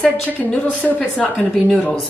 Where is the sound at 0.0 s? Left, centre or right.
Centre.